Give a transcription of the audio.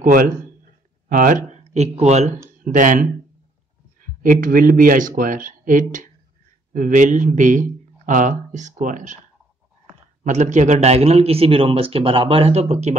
Are equal then it will be a square, it will be a square। मतलब कि अगर diagonal किसी भी रोम्बस के बराबर है तो पक्की।